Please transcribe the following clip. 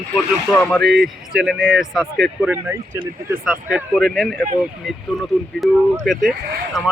পর্যন্ত আমার এই চ্যানেলে সাবস্ক্রাইব করেন নাই, চ্যানেলটিতে সাবস্ক্রাইব করে নেন এবং নিত্য নতুন ভিডিও পেতে আমার।